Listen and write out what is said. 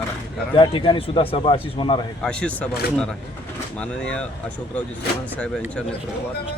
आहे, कारण त्या ठिकाणी सुद्धा सभा अशीच होणार आहे. अशीच सभा होणार आहे. माननीय अशोकरावजी चव्हाण साहेब यांच्या नेतृत्वात.